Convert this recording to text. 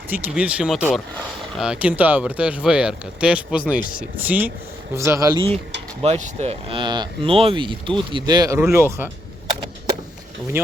Тільки більший мотор. Кентавр теж ВР, теж по знижці. Ці взагалі, бачите, нові, і тут іде рульоха. В нього.